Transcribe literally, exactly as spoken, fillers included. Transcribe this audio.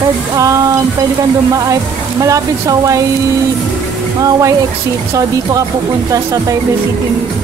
Pwede, um, pwede kang duma ay, malapit sa Y, mga Y exit. So, dito ka pupunta sa Taipei City.